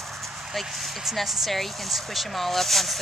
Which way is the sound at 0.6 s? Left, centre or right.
Centre.